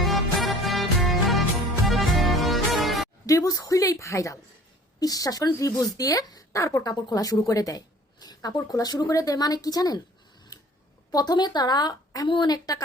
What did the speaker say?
Divorce হইলেই viral, বিশ্বাস করেন। ডিভোর্স দিয়ে তারপর কাপড় খোলা শুরু করে দেয়। কাপড় খোলা শুরু করে দেয় মানে কি জানেন? প্রথমে তারা এমন একটা